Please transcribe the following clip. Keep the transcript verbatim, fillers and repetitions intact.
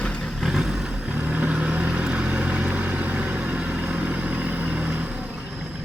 (no speech)